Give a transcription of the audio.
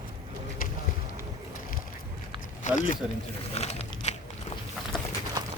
ಅಲ್ಲಿ sir incident.